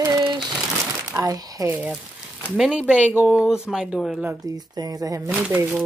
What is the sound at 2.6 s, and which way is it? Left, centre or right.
Speech, centre.